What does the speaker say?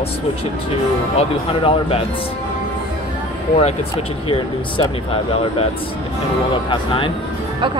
I'll switch it to, I'll do $100 bets, or I could switch it here and do $75 bets, and we won't go past 9. Okay.